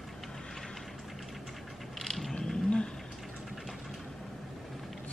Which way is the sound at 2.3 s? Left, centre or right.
Left.